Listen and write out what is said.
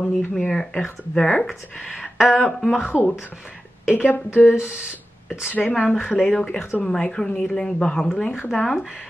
Niet meer echt werkt. Maar goed, ik heb dus 2 maanden geleden ook echt een microneedling behandeling gedaan.